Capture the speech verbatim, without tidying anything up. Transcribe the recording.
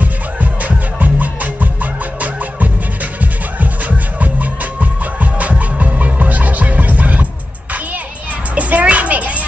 Yeah, it's a remix.